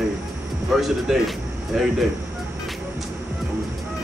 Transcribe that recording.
Verse of the day, every day.